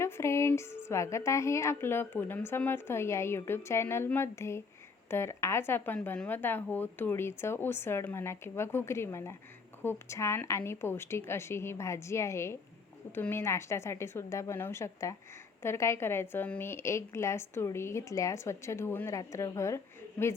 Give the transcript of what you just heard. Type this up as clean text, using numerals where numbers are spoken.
Hello friends, स्वागत आहे आपलं पूनम समर्थ या यूट्यूब चॅनलमध्ये. तर आज आपण बनवत आहोत तुळीचं उसळ म्हणा किंवा घुगरी म्हणा. खूप छान आणि पौष्टिक अशी ही भाजी आहे. तुम्ही नाश्त्यासाठी सुद्धा बनवू शकता. तर काय करायचं, मी एक ग्लास तुळी घेतल्या, स्वच्छ धुवून रात्रभर भिजवून.